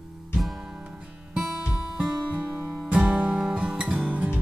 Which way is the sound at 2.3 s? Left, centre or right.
Right.